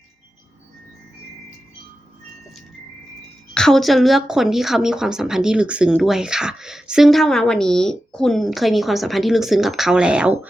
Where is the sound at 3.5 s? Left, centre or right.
Centre.